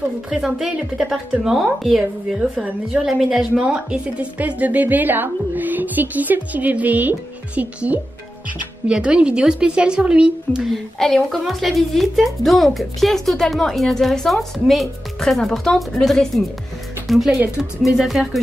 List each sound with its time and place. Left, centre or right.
0.3 s speech: centre
2.3 s speech: centre
3.1 s speech: centre
3.6 s a woman's voice: centre
10.7 s a woman's voice: centre
17.9 s a woman's voice: centre